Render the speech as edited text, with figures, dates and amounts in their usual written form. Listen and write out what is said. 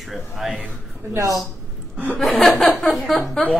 Trip. I No. was born.